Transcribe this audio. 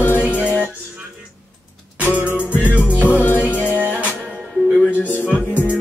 Yeah. But a real one. Yeah. We were just fucking.